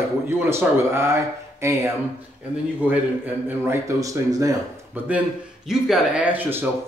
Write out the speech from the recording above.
You want to start with I am, and then you go ahead and write those things down. But then you've got to ask yourself,